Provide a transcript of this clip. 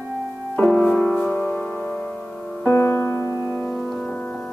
(no speech)